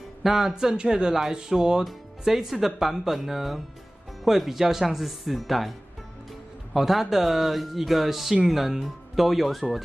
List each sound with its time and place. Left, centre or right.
0.2 s speech: centre
0.6 s speech: centre